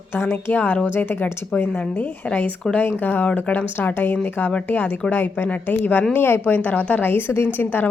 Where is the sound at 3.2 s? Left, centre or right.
Left.